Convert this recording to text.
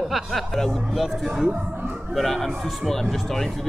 That I would love to do, but I'm too small. I'm just starting to do.